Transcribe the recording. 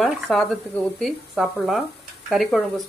சாதத்துக்கு ஊற்றி சாப்பிட்லாம். கறி குழம்பு.